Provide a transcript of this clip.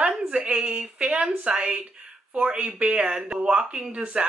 Runs a fan site for a band, Walking Disaster.